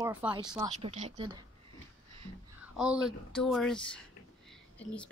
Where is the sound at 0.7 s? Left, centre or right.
Right.